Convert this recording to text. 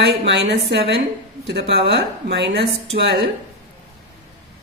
By minus 7 to the power minus 12.